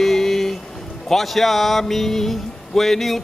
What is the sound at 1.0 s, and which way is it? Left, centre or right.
Speech, centre.